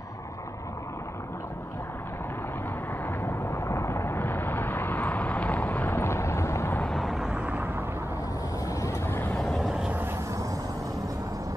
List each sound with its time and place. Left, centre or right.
3.1 s vehicle: left
7.0 s vehicle: centre
7.3 s vehicle: right
8.6 s vehicle: left
9.0 s vehicle: left
9.3 s vehicle: centre